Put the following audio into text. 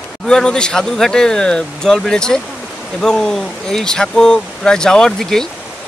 ডুয়া নদীর সাধুরঘাটের জল বেড়েছে এবং এই সাঁকো প্রায় যাওয়ার দিকেই।